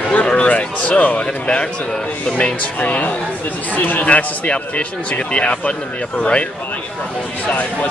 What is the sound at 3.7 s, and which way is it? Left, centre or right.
Speech, left.